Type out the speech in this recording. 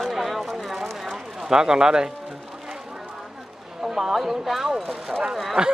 Con nào, con nào, con nào? Nó con đó đi. Con bò với con trâu. Con nào?